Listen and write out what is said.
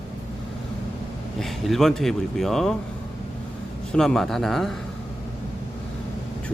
예, 1번 테이블이고요. 순한 맛 하나.